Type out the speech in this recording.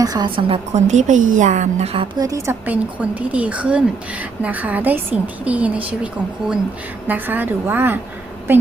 นะคะสำหรับคนที่พยายามนะคะ เพื่อที่จะเป็นคนที่ดีขึ้นนะคะ ได้สิ่งที่ดีในชีวิตของคุณนะคะ หรือว่าเป็น